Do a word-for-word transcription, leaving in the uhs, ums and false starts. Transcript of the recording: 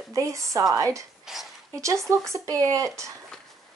This side, it just looks a bit